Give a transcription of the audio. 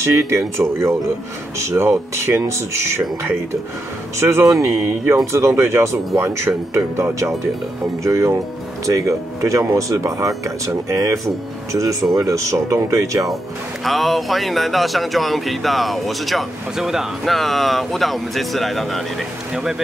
7点左右的时候，天是全黑的，所以说你用自动对焦是完全对不到焦点的。我们就用这个对焦模式把它改成 NF，就是所谓的手动对焦。好，欢迎来到向 John 频道，我是 John，我是乌达。那乌达，我们这次来到哪里呢？牛背背。